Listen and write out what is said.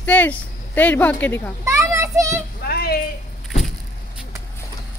तेज तेज भाग के दिखा।